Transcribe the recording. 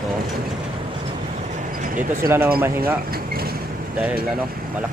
So, dito sila namamahinga dahil ano, malakas.